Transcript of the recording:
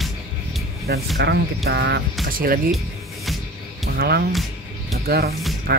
Dan sekarang kita kasih lagi penghalang agar